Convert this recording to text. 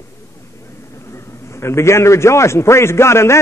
And began to rejoice and praise God. And that